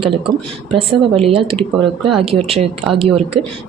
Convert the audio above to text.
பெண்களுக்கும் பிரசவ வலியால் துடிப்பவர்களுக்கு ஆகியோருக்கு.